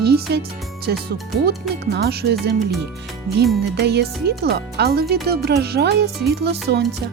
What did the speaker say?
Місяць – це супутник нашої Землі. Він не дає світло, але відображає світло сонця.